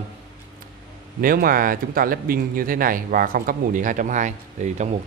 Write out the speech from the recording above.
Nếu mà chúng ta lắp pin như thế này và không cấp nguồn điện 220 thì trong một